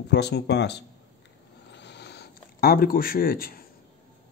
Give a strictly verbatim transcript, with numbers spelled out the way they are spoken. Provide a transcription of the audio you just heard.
O próximo passo. Abre colchete.